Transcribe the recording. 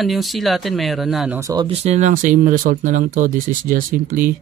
Yung C natin meron na, no? So obviously lang, same result na lang to. This is just simply